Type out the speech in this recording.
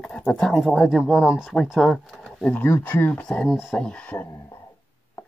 The Talented Legend 1 on Twitter, the YouTube sensation.